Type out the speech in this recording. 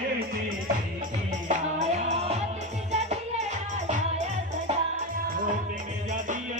आया, तिन जा दियड़ा लाया सजाया। ओ तिन जा।